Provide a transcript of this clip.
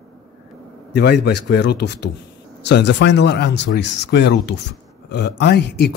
divided by square root of 2. So and the final answer is square root of I equals.